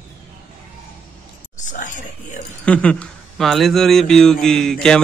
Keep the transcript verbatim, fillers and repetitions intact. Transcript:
मालिश हो रही है पीयू की। कैमरा।